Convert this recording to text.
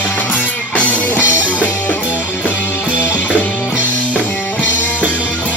(no speech)